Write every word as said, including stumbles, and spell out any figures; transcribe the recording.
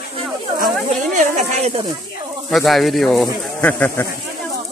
เอาคนนี้เนี่ยมันก็ใช่ตัวนี้ มาถ่ายวิดีโอ